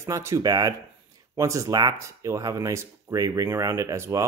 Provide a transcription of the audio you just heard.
It's not too bad. Once it's lapped, it will have a nice gray ring around it as well.